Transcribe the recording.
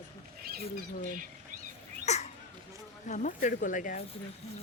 ગુરુ ભવન. આમાં તડકો લાગે.